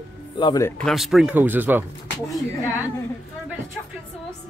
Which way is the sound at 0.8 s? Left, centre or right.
Centre.